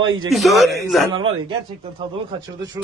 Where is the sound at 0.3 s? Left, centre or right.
Centre.